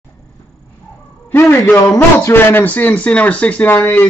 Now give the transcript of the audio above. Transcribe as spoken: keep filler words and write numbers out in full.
Here we go. Multi-random C N C number sixty-nine.